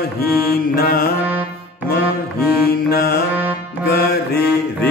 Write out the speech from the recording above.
महीना महीना ग रे।